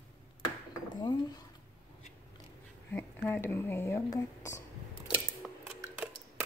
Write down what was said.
Then I add my yogurt.